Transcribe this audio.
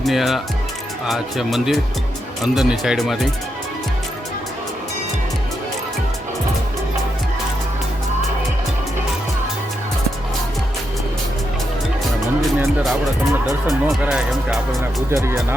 આ છે મંદિર અંદરની સાઈડમાંથી. મંદિરની અંદર આપણે તમને દર્શન ન કરાય, કેમ કે આપણને પૂજારીએ ના.